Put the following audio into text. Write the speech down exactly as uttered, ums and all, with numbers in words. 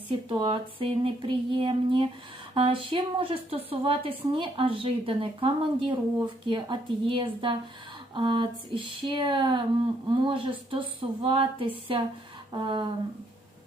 Ситуації неприємні. А ще може стосуватись неожиданной командировки, отъезда. А, ц- ще м- може стосуватися а,